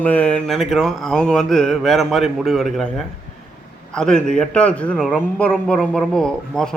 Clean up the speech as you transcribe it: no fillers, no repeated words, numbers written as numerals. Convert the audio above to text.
நினைக்கிறோம், அவங்க வந்து வேறு மாதிரி முடிவு எடுக்கிறாங்க. அது இந்த 8வது சீசன் ரொம்ப ரொம்ப ரொம்ப ரொம்ப மோசம்.